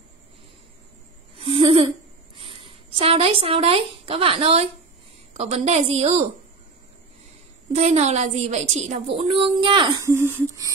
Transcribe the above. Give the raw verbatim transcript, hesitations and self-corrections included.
Sao đấy, sao đấy? Các bạn ơi, có vấn đề gì ư? vê en là gì vậy chị? Là Vũ Nương nhá.